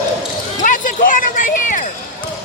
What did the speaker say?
Watch the corner right here.